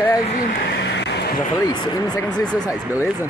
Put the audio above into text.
Inscreve. Já falei isso. E me segue nas redes sociais, beleza?